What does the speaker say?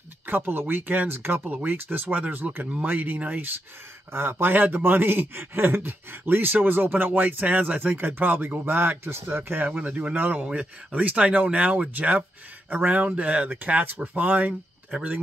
couple of weekends, a couple of weeks. This weather's looking mighty nice. If I had the money and Lisa was open at White Sands, I think I'd probably go back. Just, okay, I'm going to do another one. At least I know now with Jeff around, the cats were fine. Everything.